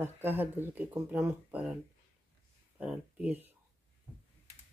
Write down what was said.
Las cajas de lo que compramos para el piso.